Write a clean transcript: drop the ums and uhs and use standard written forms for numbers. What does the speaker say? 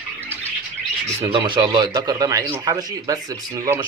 بسم الله ما شاء الله. الذكر ده مع انه حبشي بس بسم الله ما